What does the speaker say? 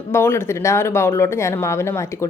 Bowl എടുത്തിട്ടുണ്ട്. ആ ഒരു ബൗളിലോട്ട് ഞാൻ മാവിനെ മാറ്റി.